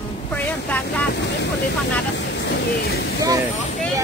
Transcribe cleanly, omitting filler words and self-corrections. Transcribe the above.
Pray and thank God for me to live another 60 years. Yes. Okay.